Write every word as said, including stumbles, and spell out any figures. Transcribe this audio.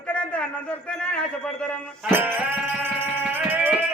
ఎక్కడంత అన్నం దొరుకుతానని ఆశపడతారమ్మా.